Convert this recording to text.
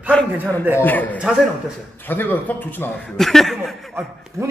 팔은 괜찮은데 아, 예. 자세는 어땠어요? 자세가 썩 좋진 않았어요.